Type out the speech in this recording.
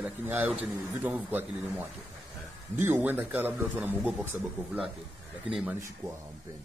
Lakini haya yote ni vitu ambavyo kwa akilini mwake. Ndio huenda ikawa labda watu wanamuogopa kwa sababu ya kovu lake, lakini haimaanishi kuwa hawampendi.